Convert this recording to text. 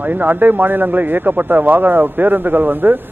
அண்டை மாநிலங்களில் இயக்கப்பட்ட வாகன பேருந்துகள் வந்து